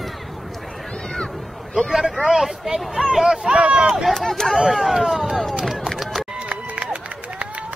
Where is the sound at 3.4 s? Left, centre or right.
Right.